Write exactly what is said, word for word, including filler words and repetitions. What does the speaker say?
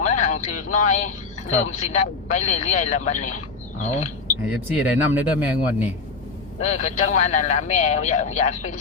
มันหังถือน้อย เริ่มสิได้ไปเรื่อยๆแล้วบัดนี้ เอาให้ FC ได้นำได้เด้อแม่งวดนี้ เออก็จังหวะนั่นล่ะแม่อยากอยากเป็น